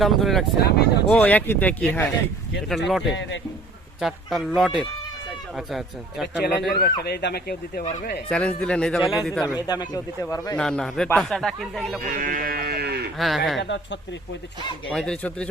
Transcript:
দাম ধরে রাখছে। ও একই তো একই, হ্যাঁ, এটা লটে, চারটা লটের। আচ্ছা আচ্ছা, চারটা লটের। চ্যালেঞ্জের ব্যবসা, এই দামে কেউ দিতে পারবে? চ্যালেঞ্জ দিলেন, এই দামে কেউ দিতে পারবে? এই দামে কেউ দিতে পারবে? না না, রেটটা বাচ্চাটা কিনতে গেলে কত কিনতে হবে? হ্যাঁ হ্যাঁ, এটা তো 36, 35, 36। 35 36।